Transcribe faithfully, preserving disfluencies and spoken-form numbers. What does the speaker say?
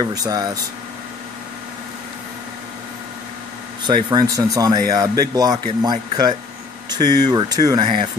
Oversize. Say for instance on a uh, big block it might cut two or two and a half.